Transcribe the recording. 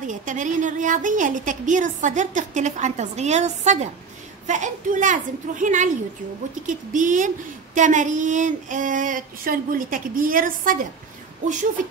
التمارين الرياضية لتكبير الصدر تختلف عن تصغير الصدر، فأنتوا لازم تروحين على اليوتيوب وتكتبين تمارين شلون نقول لتكبير الصدر، وشوفي.